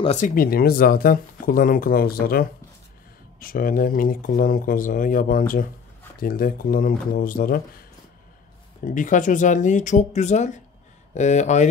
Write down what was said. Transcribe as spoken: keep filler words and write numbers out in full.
Klasik bildiğimiz zaten kullanım kılavuzları. Şöyle minik kullanım kılavuzları, yabancı dilde kullanım kılavuzları. Birkaç özelliği çok güzel. Ee, ayrı.